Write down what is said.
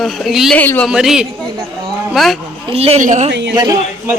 ಇಲ್ಲೇ ಇಲ್ವಾ ಮರಿ? ಮಾ, ಇಲ್ಲೇ ಇಲ್ಲ ಮರಿ.